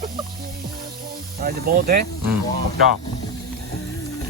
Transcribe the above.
자, 이제 먹어도 돼? 응, 먹자.